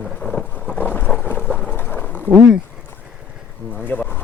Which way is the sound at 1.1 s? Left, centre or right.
Centre.